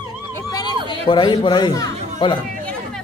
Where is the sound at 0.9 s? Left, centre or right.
Centre.